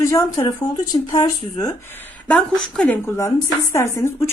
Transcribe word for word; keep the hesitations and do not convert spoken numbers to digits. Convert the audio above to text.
Tarafı olduğu için ters yüzü. Ben kurşun kalem kullandım. Siz isterseniz uç